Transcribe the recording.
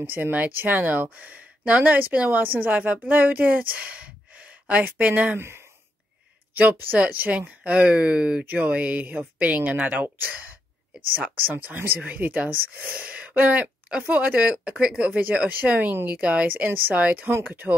To my channel. Now I know it's been a while since I've uploaded. I've been job searching. Oh, joy of being an adult. It sucks sometimes, it really does. Well, anyway, I thought I'd do a quick little video of showing you guys inside Honkator